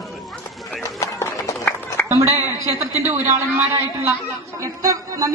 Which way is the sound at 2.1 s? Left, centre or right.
Right.